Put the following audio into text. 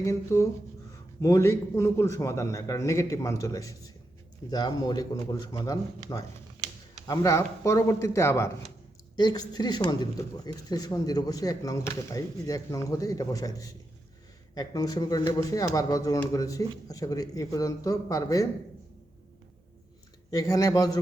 কিন্তু মৌলিক অনুকূল সমাধান নয়, কারণ নেগেটিভ মান চলে এসেছে, যা মৌলিক অনুকূল সমাধান নয়। আমরা পরবর্তীতে আবার এক্স থ্রি সমান জিরো তুলব। এক্স থ্রি সমান জিরো বসে এক নং হতে পাই, এই যে এক নং হতে এটা বসাই দিছি, এক নং সমীকরণটা বসে আবার বজ্রগুণন করেছি। আশা করি এই পর্যন্ত পারবে। এখানে বজ্র।